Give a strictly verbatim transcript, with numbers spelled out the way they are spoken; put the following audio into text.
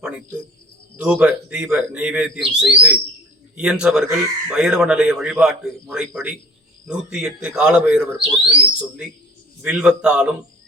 அர்ப்பணித்து தூப தீப நெய்வேத்தியம் செய்து இயன்றவர்கள் பைரவ நிலைய வழிபாட்டு முறைப்படி நூத்தி எட்டு காலபைரவர் போற்றியை சொல்லி வில்வத்தாலும்.